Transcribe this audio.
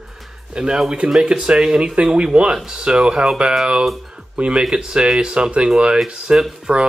And now we can make it say anything we want. So how about we make it say something like sent from